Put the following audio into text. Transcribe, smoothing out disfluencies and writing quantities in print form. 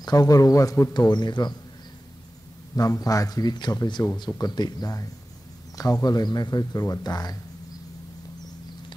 เขาก็รู้ว่าพุทโธนี้ก็ นำพาชีวิตเขาไปสู่สุคติได้ เขาก็เลยไม่ค่อยกลัวตาย